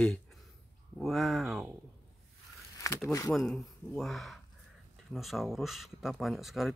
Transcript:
Wow. Ini teman-teman, wah, dinosaurus kita banyak sekali.